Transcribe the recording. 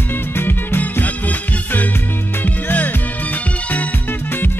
Jacob Kife. Yeah.